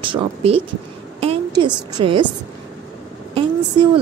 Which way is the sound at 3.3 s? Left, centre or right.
Right.